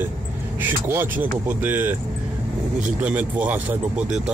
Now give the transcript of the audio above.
Chicote, né, para poder os implementos borraçais para poder estar.